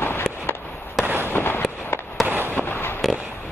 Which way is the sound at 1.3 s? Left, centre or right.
Left.